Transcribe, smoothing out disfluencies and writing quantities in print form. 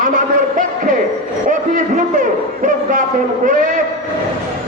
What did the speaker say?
আমাদের পক্ষে অতি দ্রুত প্রজ্ঞাপন করে।